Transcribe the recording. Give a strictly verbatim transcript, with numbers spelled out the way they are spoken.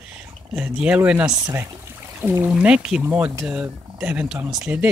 Djeluje na sve. U nekim od eventualno sljedećih